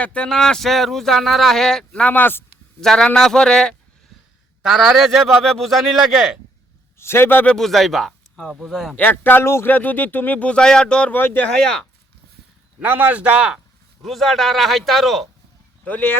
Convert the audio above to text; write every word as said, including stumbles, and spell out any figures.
এতে না আসে, রোজা না রাহে, নামাজ যারা না পড়ে, তারারে যেভাবে বুঝানি লাগে সেইভাবে বুঝাইবা। হ্যাঁ, বুঝাই। একটা লোকরে যদি তুমি বুঝাইয়া ডর ভয় দেখাইয়া নামাজটা রোজাটা রাখাইতারো, তাহলে।